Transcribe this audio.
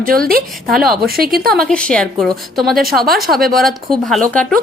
জলদি, তাহলে অবশ্যই কিন্তু আমাকে শেয়ার করো। তোমাদের সবার শবে বরাত খুব ভালো কাটুক।